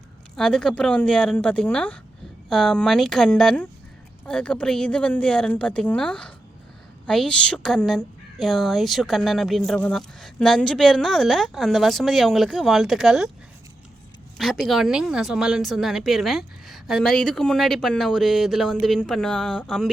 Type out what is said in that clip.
அதுக்கப்புறம் வந்து யாருன்னு பார்த்தீங்கன்னா மணிகண்டன். அதுக்கப்புறம் இது வந்து யாருன்னு பார்த்தீங்கன்னா ஐஷு கண்ணன். ஐஷு கண்ணன் அப்படின்றவங்க தான். இந்த 5 பேர் தான் அதில். அந்த வசுமதி அவங்களுக்கு வாழ்த்துக்கள். Happy gardening. நான் சொமாலன்ஸ் வந்து அனுப்பிடுவேன். அது மாதிரி இதுக்கு முன்னாடி பண்ண ஒரு இதில் வந்து வின் பண்ண அம்பி.